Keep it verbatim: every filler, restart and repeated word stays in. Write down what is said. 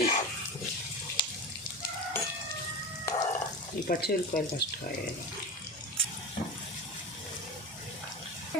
ఈ పచ్చిమిరపకాయలు ఫస్ట్ వేయాలి.